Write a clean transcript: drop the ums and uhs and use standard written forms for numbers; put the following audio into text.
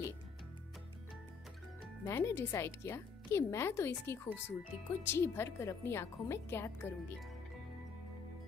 मैंने डिसाइड किया कि मैं तो इसकी खूबसूरती को जी भर कर अपनी आंखों में कैद करूंगी।